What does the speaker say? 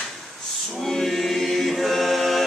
Sweet.